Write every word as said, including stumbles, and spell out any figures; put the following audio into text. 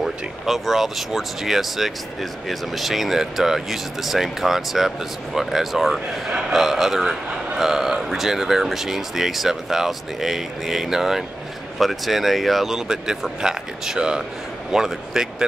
Warranty. Overall, the Schwarz G S six is, is a machine that uh, uses the same concept as, as our uh, other uh, regenerative air machines, the A seven thousand, the A eight, and the A nine, but it's in a, a little bit different package. Uh, one of the big